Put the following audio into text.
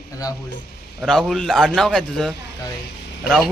राहुल. राहुल, आडनाव काय तुझं? काळे. राहुल.